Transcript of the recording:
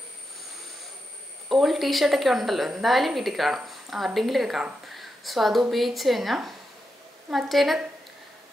Old ടീഷർട്ടൊക്കെ ഉണ്ടല്ലോ, എന്തായാലും വീട്ടിൽ കാണും, ആരുടെങ്കിലൊക്കെ കാണും. സോ അത് ഉപയോഗിച്ച് കഴിഞ്ഞാൽ മറ്റേനെ.